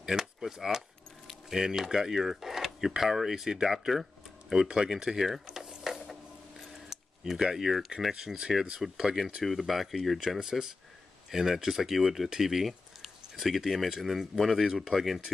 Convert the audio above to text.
And it splits off, and you've got your power AC adapter that would plug into here. You've got your connections here. This would plug into the back of your Genesis, and that just like you would a TV. And so you get the image, and then one of these would plug into